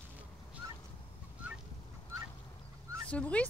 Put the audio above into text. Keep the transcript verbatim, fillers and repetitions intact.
Ce bruit,